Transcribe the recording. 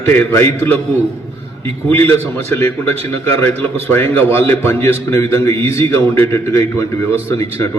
అంటే రైతులకు ఈ కూలీల సమస్య లేకుండా చిన్నకారు రైతులకు స్వయంగా వాళ్ళే పనిచేసుకునే విధంగా ఈజీగా ఉండేటట్టుగా ఇటువంటి వ్యవస్థను ఇచ్చినటువంటి.